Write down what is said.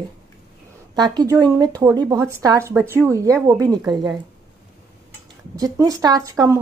ताकि जो इनमें थोड़ी बहुत स्टार्च बची हुई है वो भी निकल जाए। जितनी स्टार्च कम